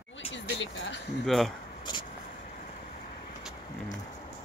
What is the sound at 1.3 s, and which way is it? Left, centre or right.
Speech, centre.